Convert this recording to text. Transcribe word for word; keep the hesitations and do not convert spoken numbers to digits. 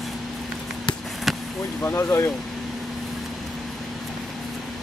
Úgy van, az a jó.